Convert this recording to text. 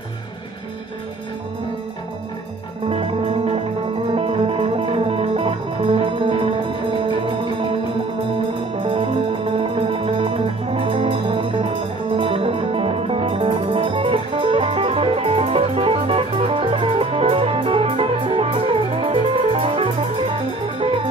(no speech)